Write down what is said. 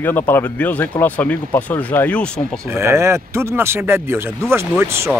A palavra de Deus aí com o nosso amigo pastor Jailson, pastor Zé. É, tudo na Assembleia de Deus, é duas noites só.